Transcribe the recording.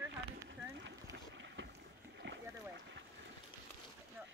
How to turn? The other way. No.